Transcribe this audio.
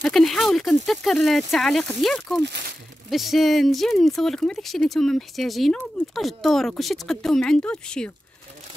كنحاول كنتذكر التعاليق ديالكم باش نجي نصور لكم داكشي اللي نتوما محتاجينه، ما تبقاوش تدوروا كلشي تقدموا من عنده وتمشيو.